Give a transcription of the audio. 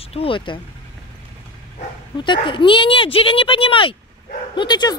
Что это? Ну так... Не-не, Дживи, не поднимай! Ну ты что?